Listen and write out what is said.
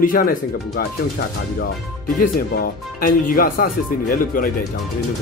နီးရှားနဲ့စင်ကာပူကရှုတ်ချထားပြီးတော့ဒီဖြစ်စဉ်ပေါ် NUG ကစစစ်ဆေးနေတယ်လို့ပြောလိုက်တဲ့အကြောင်းသတင်းတို့။